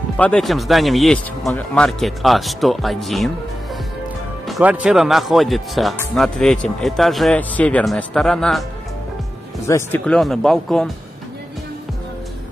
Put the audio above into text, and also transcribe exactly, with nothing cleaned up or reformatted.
Под этим зданием есть маркет А сто один. Квартира находится на третьем этаже, северная сторона, застекленный балкон.